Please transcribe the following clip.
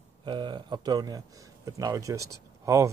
Aptonia, but now just half.